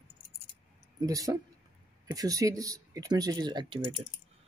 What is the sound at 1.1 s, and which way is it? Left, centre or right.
Speech, centre.